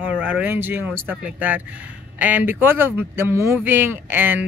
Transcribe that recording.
or arranging or stuff like that. And because of the moving and